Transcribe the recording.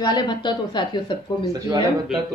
सचिवालय भत्ता तो साथियों सबको मिलती है। सचिवालय भत्ता।